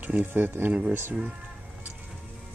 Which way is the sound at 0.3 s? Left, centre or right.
Right.